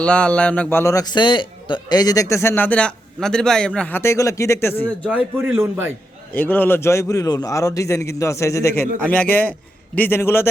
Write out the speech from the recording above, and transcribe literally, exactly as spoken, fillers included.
আল্লাহ আল্লাহ অনেক ভালো রাখছে। তো এই যে দেখতেছেন নাদির, নাদির ভাই, আপনার হাতে এগুলো কি দেখতেছি? জয়পুরি লোন ভাই। এগুলো হলো জয়পুরি লোন। আরো ডিজাইন কিন্তু আছে, এই যে দেখেন, আমি আগে ডিজাইনগুলো।